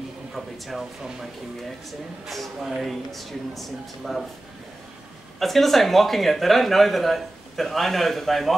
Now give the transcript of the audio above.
You can probably tell from my Kiwi accent. My students seem to love, I was going to say mocking it. They don't know that I know that they mock.